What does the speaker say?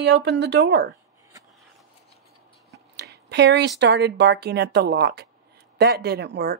Opened the door. Perry started barking at the lock. That didn't work.